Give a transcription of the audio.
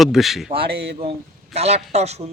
বেশি বাড়ে এবং কালারটাও সুন্দর।